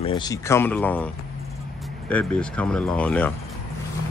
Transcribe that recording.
Man, she coming along. That bitch coming along now.